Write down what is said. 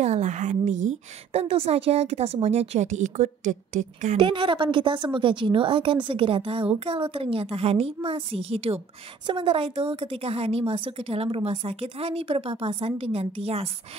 Adalah Hani. Tentu saja kita semuanya jadi ikut deg-degan. Dan harapan kita semoga Jino akan segera tahu kalau ternyata Hani masih hidup. Sementara itu ketika Hani masuk ke dalam rumah sakit, Hani berpapasan dengan Tias.